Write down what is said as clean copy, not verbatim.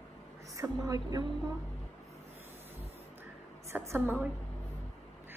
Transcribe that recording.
សមោចខ្ញុំមកសត្វសមោច។